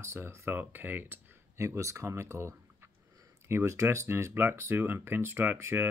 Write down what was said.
Thought Kate. It was comical. He was dressed in his black suit and pinstriped shirt.